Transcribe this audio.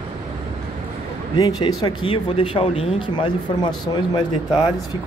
Gente, é isso aqui, eu vou deixar o link, mais informações, mais detalhes. Fica